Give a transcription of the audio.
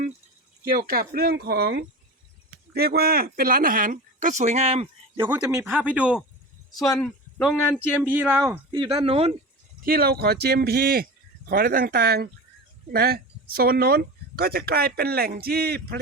เกี่ยวกับเรื่องของ เรียกว่าเป็นร้านอาหารก็สวยงาม เดี๋ยวคงจะมีภาพให้ดู ส่วนโรงงาน GMP เราที่อยู่ด้านนู้น ที่เราขอ GMP ขออะไรต่างๆนะโซนโน้นก็จะกลายเป็นแหล่งที่ผลิต